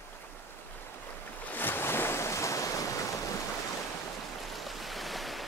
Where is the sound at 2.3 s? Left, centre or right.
Left.